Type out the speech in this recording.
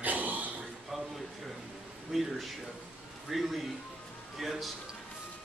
The Republican leadership really gets it.